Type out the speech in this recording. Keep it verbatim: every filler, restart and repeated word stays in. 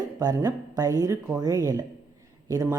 பாருங்கள், பயிறு குழையலை. இது.